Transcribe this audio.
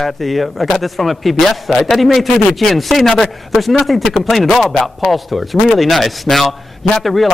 I got this from a PBS site, that he made through the Aegean Sea. Now, there's nothing to complain at all about Paul's tour. It's really nice. Now, you have to realize